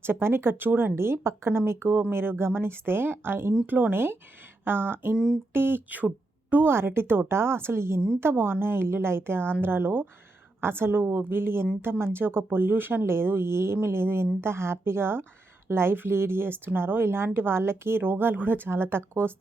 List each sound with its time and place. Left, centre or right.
0.0 s a woman's voice: right
0.7 s speech: right
0.9 s a woman's voice: right
5.1 s a sound: centre
5.5 s a woman's voice: right
8.2 s a woman's voice: right